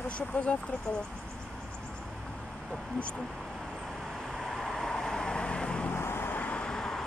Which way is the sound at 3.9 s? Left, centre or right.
Centre.